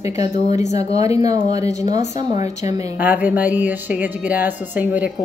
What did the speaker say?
Pecadores, agora e na hora de nossa morte. Amém. Ave Maria, cheia de graça, o Senhor é